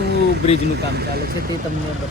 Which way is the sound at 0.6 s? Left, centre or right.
Right.